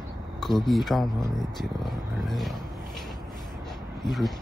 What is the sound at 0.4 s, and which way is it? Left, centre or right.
Speech, centre.